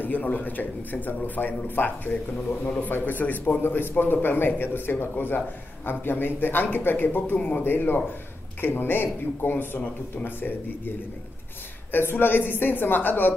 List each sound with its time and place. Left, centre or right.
0.0 s a man's voice: left
11.9 s a man's voice: left